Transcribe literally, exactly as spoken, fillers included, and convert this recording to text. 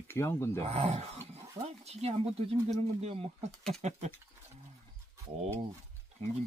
귀한 건데. 아, 찌개 한번 터지면 되는 건데요, 뭐. 어우, 당긴.